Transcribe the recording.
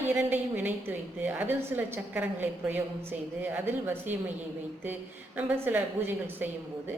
இரண்டையும் இணைத்து வைத்து அதில் சில சக்கரங்களை பிரயோகம் செய்து அதில் வசியமையை வைத்து நம்ம சில பூஜைகள் செய்யும் போது.